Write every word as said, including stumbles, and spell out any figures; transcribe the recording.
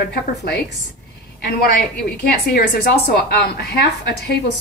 Red pepper flakes. And what I you can't see here is there's also um, a half a tablespoon.